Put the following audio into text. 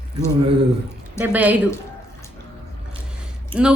75. నువ్వు.